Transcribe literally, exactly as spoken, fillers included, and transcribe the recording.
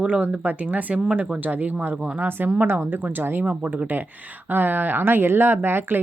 ஊரில் வந்து பார்த்திங்கன்னா செம்மண் கொஞ்சம் அதிகமாக இருக்கும். நான் செம்மண்ணை வந்து கொஞ்சம் அதிகமாக போட்டுக்கிட்டேன். ஆனால் எல்லா பேக்கில்.